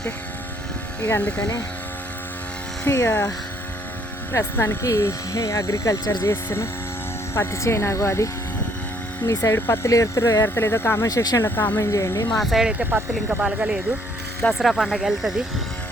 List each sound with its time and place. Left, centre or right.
1.0 s speech: left
1.4 s speech: left
2.9 s speech: left
4.3 s speech: left
9.3 s speech: left
9.6 s speech: left
9.9 s speech: left
11.1 s speech: left
11.3 s speech: left
11.8 s speech: left
12.4 s speech: centre
13.4 s speech: centre
14.6 s speech: centre